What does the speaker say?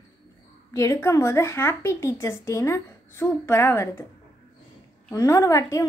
இப்படி எடுக்கும்போது happy teachers டேன்னு சூப்பராக வருது. இன்னொரு வாட்டி.